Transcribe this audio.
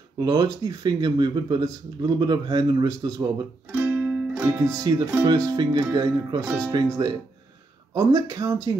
Largely finger movement, but it's a little bit of hand and wrist as well. But you can see that first finger going across the strings there. On the counting.